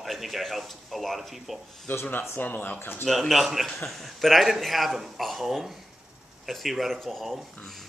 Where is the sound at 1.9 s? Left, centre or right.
Left.